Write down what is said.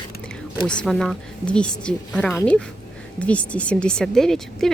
Ось вона, 200 грамів, 279.